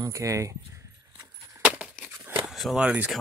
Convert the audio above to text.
Okay. So a lot of these